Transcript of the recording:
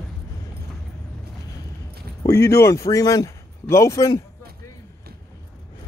What are you doing, Freeman? Loafing?